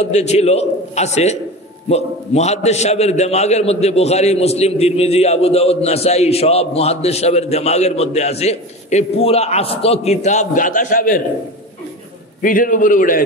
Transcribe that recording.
মধ্যে ছিল, আছে। মুহাদ্দিস সাহেবের দেমাগের মধ্যে বুখারী, মুসলিম, তিরমিজি, আবু দাউদ, নাসাই সব মুহাদ্দিস সাহেবের দেমাগের মধ্যে আছে। এ পুরা আস্ত কিতাব গাদা সাহেবের পিঠের উপরে উড়াই।